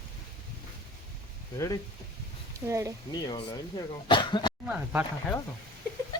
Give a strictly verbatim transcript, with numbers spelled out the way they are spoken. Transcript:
Ready? Ready. નહીં ઓલે એમ છે કહું. ભાષણ ખાયો તો.